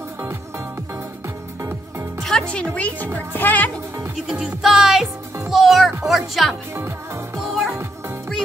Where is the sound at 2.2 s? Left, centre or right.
Centre.